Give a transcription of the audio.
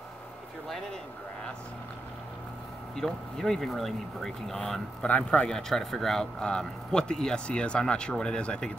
If you're landing it in grass, you don't even really need braking on, but I'm probably gonna try to figure out what the ESC is. I'm not sure what it is. I think it's